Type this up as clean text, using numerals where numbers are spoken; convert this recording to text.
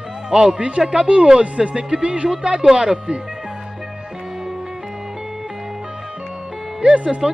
Ó, o beat é cabuloso, vocês têm que vir junto agora, fi. Ih, vocês estão